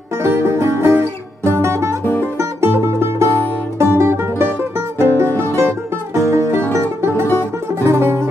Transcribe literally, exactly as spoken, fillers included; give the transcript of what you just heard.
(no speech)